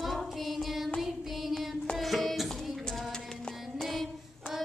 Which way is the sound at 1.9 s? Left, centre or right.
Centre.